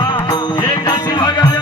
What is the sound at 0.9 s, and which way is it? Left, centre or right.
Music, left.